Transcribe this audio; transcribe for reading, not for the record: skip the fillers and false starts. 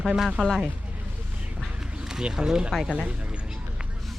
ค่อยมากเท่าไหร่ เขาเริ่มไปกันแล้ว ทางนี้